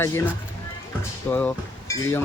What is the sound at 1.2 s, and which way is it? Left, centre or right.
Speech, centre.